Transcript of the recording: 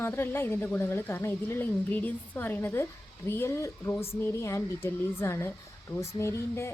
മാത്രമല്ല ഇതിന്റെ ഗുണങ്ങൾ, കാരണം ഇതിലുള്ള ഇൻഗ്രീഡിയൻസ് എന്ന് പറയുന്നത് real rosemary and betel leaves ആണ്. റോസ്മേരീന്റെ